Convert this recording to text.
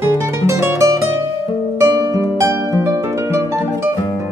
(no speech)